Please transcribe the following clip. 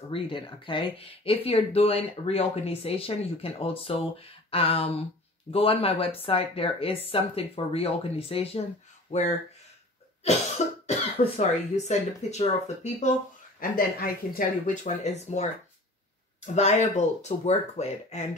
Reading, okay? If you're doing reorganization, you can also go on my website. There is something for reorganization where, sorry, you send a picture of the people and then I can tell you which one is more viable to work with. And